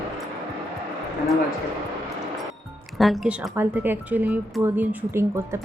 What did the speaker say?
কালকে সকাল থেকে অ্যাকচুয়ালি আমি পুরো দিন শুটিং করতে।